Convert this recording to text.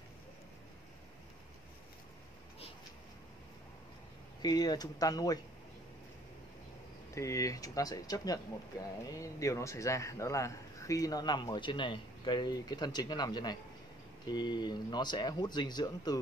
Khi chúng ta nuôi thì chúng ta sẽ chấp nhận một cái điều nó xảy ra, đó là khi nó nằm ở trên này, cái thân chính nó nằm trên này thì nó sẽ hút dinh dưỡng từ.